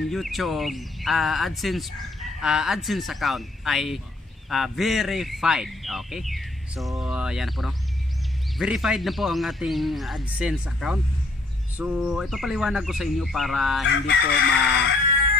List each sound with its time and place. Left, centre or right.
0.0 s speech: centre
13.8 s chicken: left